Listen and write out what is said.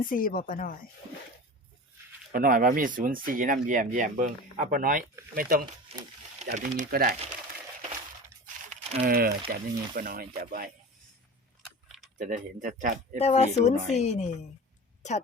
4บ่ป้าน้อย ป้าน้อยว่ามี04นำแย้มแย้มเบิ่งเอาป้าน้อยไม่ต้องจับอย่างนี้ก็ได้ เออ จับอย่างนี้ป้าน้อยจับไว้ จะได้เห็นชัดๆ แต่ว่า FC ดูหน่อย 04นี่